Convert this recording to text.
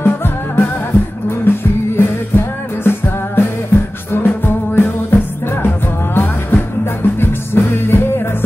Глухие комиссары штурмуют острова до пикселей.